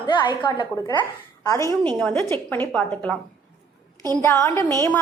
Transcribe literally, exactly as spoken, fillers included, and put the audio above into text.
வந்து ஐ கார்டில் கொடுக்குறேன். அதையும் நீங்கள் வந்து செக் பண்ணி பார்த்துக்கலாம். இந்த ஆண்டு மே.